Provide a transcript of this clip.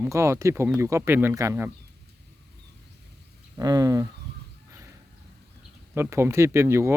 ก็ที่ผมอยู่ก็เป็นเหมือนกันครับ เออ รถผมที่เป็นอยู่